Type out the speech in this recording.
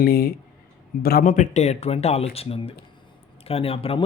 భ్రమ పెట్టేటువంటి ఆలోచన ఉంది. కానీ ఆ భ్రమ.